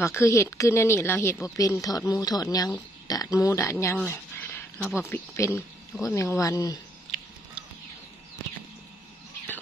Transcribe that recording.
ວ່າຄືເຮັດຄືແນວນີ້ ລາວເຮັດບໍ່ເປັນ ທອດໝູທອດຫຍັງ ດາດໝູດາດຫຍັງນະ ລາວບໍ່ເປັນ. ໂອ້ຍ ແມງວັນ.